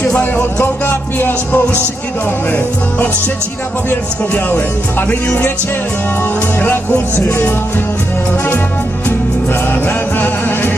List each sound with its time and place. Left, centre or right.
0.6 s music: left
4.4 s music: left
6.6 s music: left
9.8 s music: left